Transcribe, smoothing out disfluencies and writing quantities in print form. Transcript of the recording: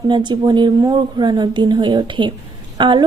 আপনার জীবনের মোড় ঘোরানোর দিন হয়ে ওঠে। আলো।